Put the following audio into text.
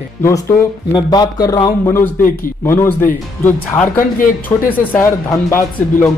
दोस्तों, मैं बात कर रहा हूँ मनोज दे की। मनोज दे जो झारखंड के एक छोटे से शहर धनबाद से बिलोंग।